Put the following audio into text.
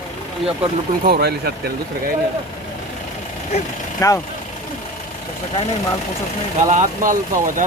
व्यापार लुटून खाऊ राहिले शेतकऱ्याला, दुसरं काही नाही. नाव? तसं काय नाही, माल पोचत नाही. मला आत माल 4.25.